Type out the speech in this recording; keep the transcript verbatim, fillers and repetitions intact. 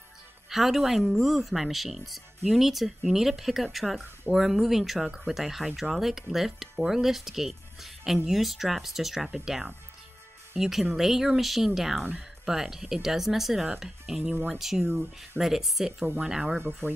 How do I move my machines? You need to you need a pickup truck or a moving truck with a hydraulic lift or lift gate, and use straps to strap it down. You can lay your machine down, but it does mess it up, and you want to let it sit for one hour before